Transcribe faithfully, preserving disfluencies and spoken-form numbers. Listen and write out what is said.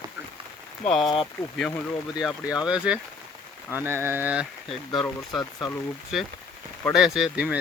બાપુ, ભેહું જો બધી આપણી આવે છે અને એક ધારો વરસાદ ચાલુ છે, પડે છે ધીમે.